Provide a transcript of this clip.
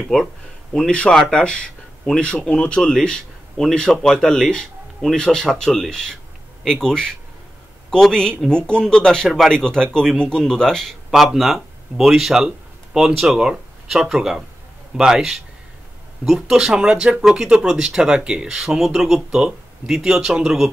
Report 1928, 1939, 1945, 1947। 21, কবি মুকুন্দ দাসের বাড়ি কোথায়? কবি মুকুন্দ দাস পাবনা, বরিশাল, পঞ্চগড়, চট্টগ্রাম। 22, গুপ্ত সাম্রাজ্যের প্রকৃত প্রতিষ্ঠাতা কে? সমুদ্রগুপ্ত, দ্বিতীয় চন্দ্রগুপ্ত।